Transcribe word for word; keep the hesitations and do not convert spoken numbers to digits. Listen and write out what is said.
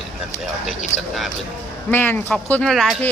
นั่นแล้วแต่จิตศรัทธาเพิ่น แม่นขอบคุณหลายๆพี่